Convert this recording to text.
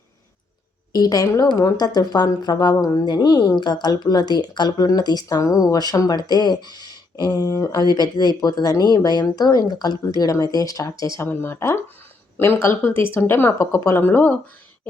ఈ టైంలో మొంథా తుఫాన్ ప్రభావం ఉందని ఇంకా కలుపులున్న తీస్తాము, వర్షం పడితే అది పెద్దదైపోతుందని భయంతో ఇంకా కలుపులు తీయడం అయితే స్టార్ట్ చేసామన్నమాట. మేము కలుపులు తీస్తుంటే మా పక్క పొలంలో.